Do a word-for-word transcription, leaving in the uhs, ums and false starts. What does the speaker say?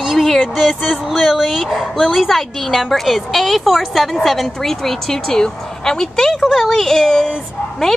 You hear this is Lily. Lily's I D number is A four seven seven three three two two, and we think Lily is maybe